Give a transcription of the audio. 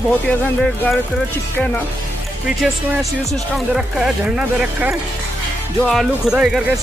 बहुत ही आसान गाड़ी तरह चिपके ना। पीछे इसको सील सिस्टम दे रखा है, झरना दे रखा है, जो आलू खुदाई करके।